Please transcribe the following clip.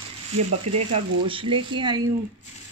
ये बकरे का गोश्त लेके आई हूँ।